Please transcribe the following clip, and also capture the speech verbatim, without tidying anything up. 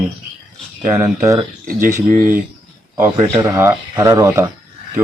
त्यानंतर जे C B operator हा फरार होता. तो.